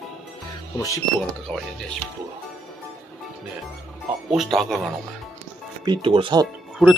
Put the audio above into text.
この尻尾がまた可愛いね、尻尾が。ね。あ、押したらあかんがな、お前。ピッてこれさ、触れ